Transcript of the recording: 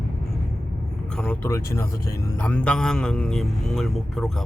간월도를 지나서 저희는 남당항을 목표로 가고.